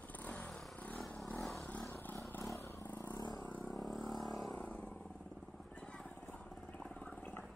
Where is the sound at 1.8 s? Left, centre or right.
Left.